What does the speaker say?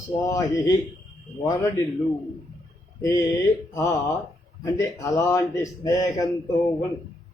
స్వాహి వరడిల్లు. తే ఆ అంటే అలాంటి స్నేహంతో ఉన్న.